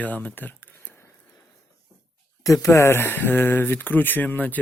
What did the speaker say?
Діаметр. Тепер відкручуємо.